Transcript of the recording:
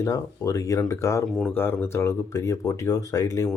ஒரு 2 car 3 car நிறுத்துகிற அளவுக்கு பெரிய போர்ட்டிகோ. சைட்லேயும்.